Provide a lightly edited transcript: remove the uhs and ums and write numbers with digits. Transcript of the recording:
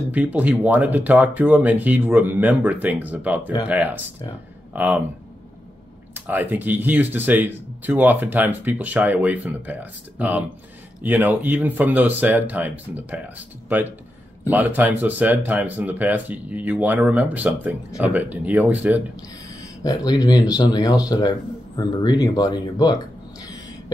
In people, he wanted to talk to them, and he'd remember things about their past. Yeah. I think he used to say too oftentimes people shy away from the past, you know, even from those sad times in the past. But a lot of times those sad times in the past, you want to remember something of it, and he always did. That leads me into something else that I remember reading about in your book.